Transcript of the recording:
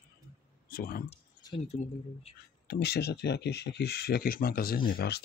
Słucham? Co oni tu mogą robić? To myślę, że to jakieś magazyny, warsztat.